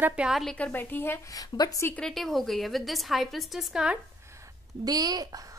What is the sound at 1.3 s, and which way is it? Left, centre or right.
Speech, left.